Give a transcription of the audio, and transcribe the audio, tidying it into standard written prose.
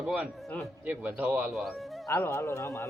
ભગવાન, એક વધાવો હાલો આવે. હાલો હાલો રામ હાલો.